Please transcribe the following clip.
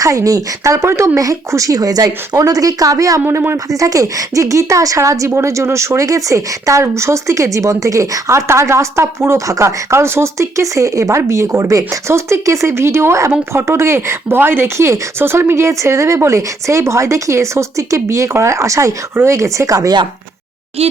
নেই। তারপরে তো মেহেক খুশি হয়ে যায়। অন্যদিকে কাবেয়া মনে মনে ভাবতে থাকে যে গীতা সারা জীবনের জন্য সরে গেছে তার স্বস্তিকের জীবন থেকে, আর তার রাস্তা পুরো ফাঁকা, কারণ স্বস্তিককে সে এবার বিয়ে করবে। স্বস্তিককে সে ভিডিও এবং ফটো দিয়ে ভয় দেখিয়ে সোশ্যাল মিডিয়ায় ছেড়ে দেবে বলে সেই ভয় দেখিয়ে স্বস্তিককে বিয়ে করার আশায় রয়ে গেছে কাবেয়া।